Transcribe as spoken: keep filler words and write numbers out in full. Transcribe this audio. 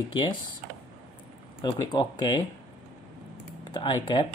Yes. Lalu klik OK. Kita I cap.